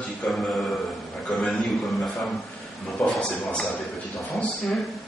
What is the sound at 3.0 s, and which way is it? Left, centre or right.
Speech, centre.